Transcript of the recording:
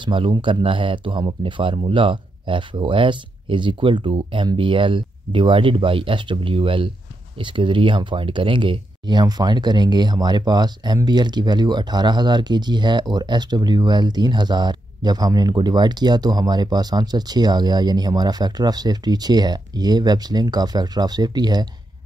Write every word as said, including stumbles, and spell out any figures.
मालूम करना है तो हम अपने formula F O S is equal to M B L divided by S W L, इसके ज़रिए हम फाइंड करेंगे। ये हम फाइंड करेंगे। हमारे पास M B L की वैल्यू अठारह हज़ार के जी है और S W L तीन हज़ार। जब हमने इनको डिवाइड किया तो हमारे पास आंसर छः आ गया, यानी हमारा factor of safety छः है। ये वेब स्लिंग का factor of safety है।